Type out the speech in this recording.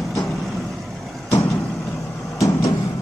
(no speech)